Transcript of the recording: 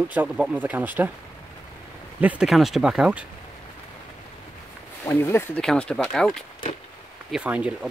Roots out the bottom of the canister. Lift the canister back out. When you've lifted the canister back out, you find your little